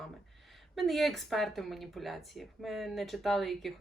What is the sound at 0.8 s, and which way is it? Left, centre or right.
Speech, centre.